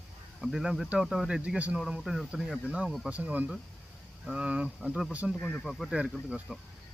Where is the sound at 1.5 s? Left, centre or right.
Centre.